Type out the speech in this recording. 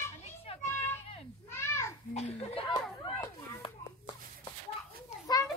Alexia, kom in.